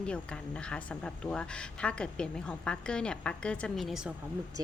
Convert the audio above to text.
เดียวกันนะคะสำหรับตัวถ้าเกิดเปลี่ยนเป็นของ Parker เนี่ย Parker จะมีในส่วนของหมึกเจ